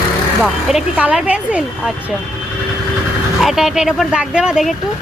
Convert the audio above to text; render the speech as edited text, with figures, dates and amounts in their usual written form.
বাহ, এটা কি কালার পেন্সিল? আচ্ছা, এটা এর ওপর দাগ দেওয়া, দেখে একটু।